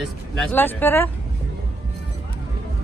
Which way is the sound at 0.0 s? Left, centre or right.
Centre.